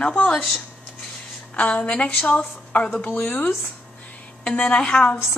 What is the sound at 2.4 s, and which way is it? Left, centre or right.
Speech, left.